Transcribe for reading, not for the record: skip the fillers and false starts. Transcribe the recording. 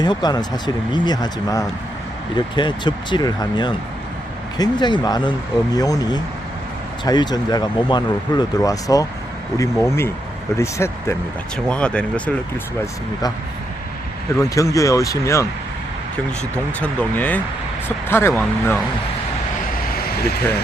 효과는 사실은 미미하지만 이렇게 접지를 하면 굉장히 많은 음이온이 자유전자가 몸 안으로 흘러 들어와서 우리 몸이 리셋됩니다. 정화가 되는 것을 느낄 수가 있습니다. 여러분, 경주에 오시면 경주시 동천동에 석탈해 왕릉 이렇게